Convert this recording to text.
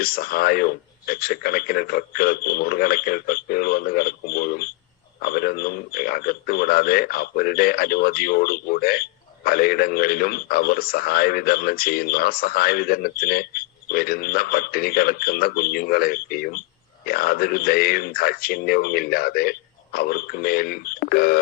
സഹായവും ലക്ഷക്കണക്കിന് ട്രക്കുകൾ, നൂറുകണക്കിന് ട്രക്കുകൾ വന്ന് കിടക്കുമ്പോഴും അവരൊന്നും അകത്ത് വിടാതെ അവരുടെ അനുമതിയോടുകൂടെ പലയിടങ്ങളിലും അവർ സഹായ വിതരണം ചെയ്യുന്നു. ആ സഹായ വിതരണത്തിന് വരുന്ന പട്ടിണി കിടക്കുന്ന കുഞ്ഞുങ്ങളെയൊക്കെയും യാതൊരു ദയയും ദാക്ഷിണ്യവുമില്ലാതെ അവർക്ക് മേൽ.